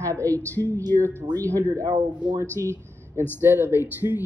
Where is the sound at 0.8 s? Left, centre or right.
Right.